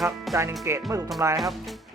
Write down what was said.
ครับจ่าย1 gauge เมื่อถูกทำลายนะครับ